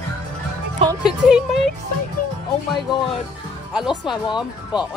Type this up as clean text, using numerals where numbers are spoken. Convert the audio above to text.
I can't contain my excitement. Oh my god. I lost my mom, but.